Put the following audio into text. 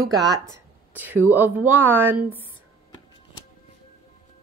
You got Two of Wands.